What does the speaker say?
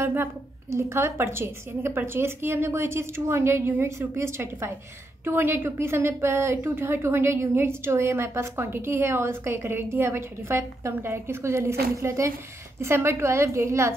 में आपको लिखा हुआ है परचेज, यानी कि परचेज की हमने कोई चीज़ 200 units ₹35, 200 rupees हमने 200 यूनिट्स जो है हमारे पास क्वांटिटी है और उसका एक रेट दिया हुआ है 35। तो हम डायरेक्ट इसको जल्दी से लिख लेते हैं। दिसंबर 12 डेट।